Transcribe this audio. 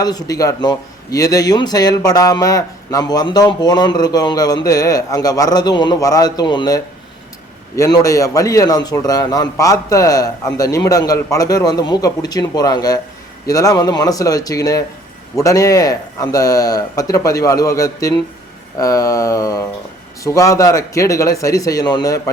சுட்டி காட்டணும். எதையும் செயல்படாமல் நம்ம வந்தோம் போனோன்னு இருக்கவங்க வந்து அங்கே வர்றதும் ஒன்று, வராததும் ஒன்று. என்னுடைய வழியை நான் சொல்கிறேன். நான் பார்த்த அந்த நிமிடங்கள் பல பேர் வந்து மூக்கை பிடிச்சின்னு போகிறாங்க. இதெல்லாம் வந்து மனசில் வச்சுக்கின்னு உடனே அந்த பத்திரப்பதிவு அலுவலகத்தின் சுகாதார கேடுகளை சரி செய்யணும்னு.